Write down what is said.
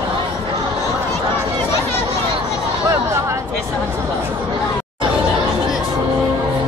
我也不知道他在做什么。